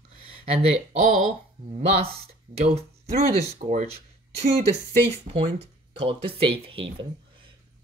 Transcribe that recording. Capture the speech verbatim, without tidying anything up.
And they all must go through this gorge to the safe point called the Safe Haven.